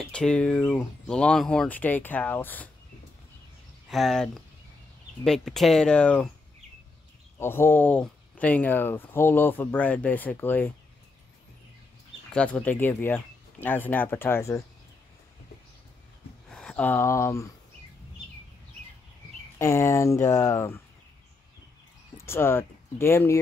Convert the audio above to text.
To the Longhorn Steakhouse, had baked potato, a whole thing of whole loaf of bread, basically. That's what they give you as an appetizer. And it's damn near.